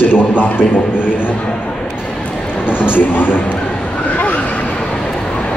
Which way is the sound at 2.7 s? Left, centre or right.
Left.